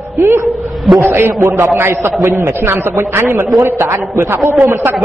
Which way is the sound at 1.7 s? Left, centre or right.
Right.